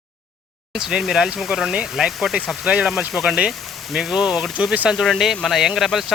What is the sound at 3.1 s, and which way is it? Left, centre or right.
Speech, centre.